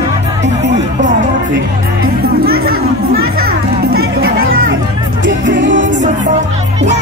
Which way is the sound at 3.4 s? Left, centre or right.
Right.